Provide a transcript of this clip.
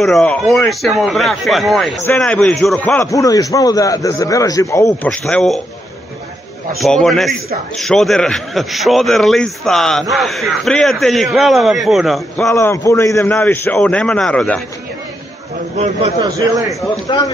Đuro. Poješćemo, brate moj. Sve najbolje, Đuro. Hvala puno, još malo da zabeležim ovu, pa šta je ovo? Pa ovo ne... Šoder lista. Prijatelji, hvala vam puno. Hvala vam puno, idem naviše. Ovo nema naroda.